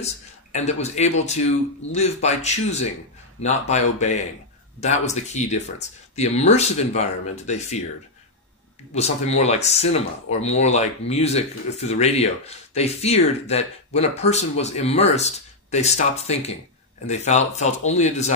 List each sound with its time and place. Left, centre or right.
0.0 s speech: left
8.9 s speech: centre